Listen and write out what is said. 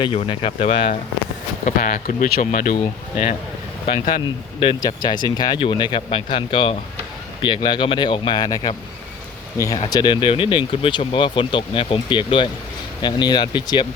อยู่นะครับ แต่ว่า ก็พาคุณผู้ชมมาดูนะฮะบางท่านเดินจับจ่ายสินค้าอยู่นะครับ บางท่านก็ เปียกแล้วก็ไม่ได้ออกมานะครับ นี่ฮะอาจจะเดินเร็วนิดนึงคุณผู้ชมเพราะว่าฝนตกนะผมเปียกด้วย นะนี่ร้านพี่เจี๊ยบ